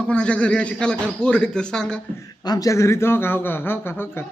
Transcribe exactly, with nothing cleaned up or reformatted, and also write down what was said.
कोणाच्या घरी अशी कलाकार पोर आहेत तर सांगा. आमच्या घरी तर हो का, हो का, हो का, हो का.